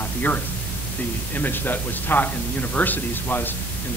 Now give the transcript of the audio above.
the earth. The image that was taught in the universities was in the